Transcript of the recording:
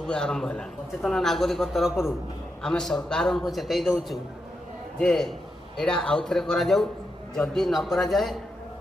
ଆରମ୍ଭ ହେଲାଣି। ସଚେତନ ନାଗରିକ ତରଫରୁ ଆମେ ସରକାରଙ୍କୁ ଚେତାଇ ଦେଉଛୁ ଯେ ଏଇଟା ଆଉଥରେ କରାଯାଉ। ଯଦି ନ କରାଯାଏ।